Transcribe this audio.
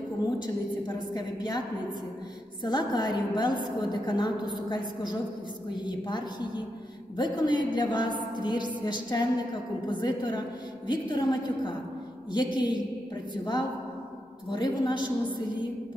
Мучениці Параскеви П'ятниці села Карів Белзького деканату Сокальсько-Жовківської єпархії виконує для вас твір священника, композитора Віктора Матюка, який працював, творив у нашому селі.